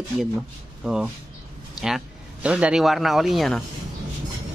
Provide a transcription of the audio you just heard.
Gitu. Tuh. Ya. Terus dari warna olinya noh.